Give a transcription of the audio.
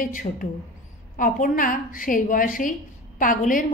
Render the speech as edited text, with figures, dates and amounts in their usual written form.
ছোট। অপর্ণা সেই বয়সেই পাগলের।